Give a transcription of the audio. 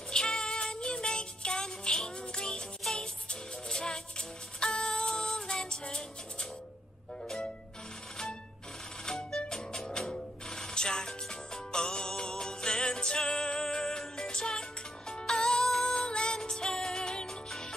Can you make an angry face? Jack O' Lantern. Jack O' Lantern. Jack O' Lantern.